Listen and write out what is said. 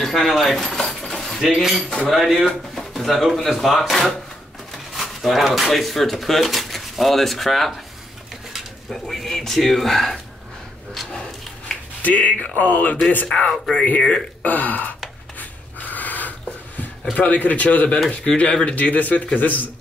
You're kind of like digging. So what I do is I open this box up so I have a place for it to put all this crap. But we need to dig all of this out right here. Ugh. I probably could have chose a better screwdriver to do this with, because this is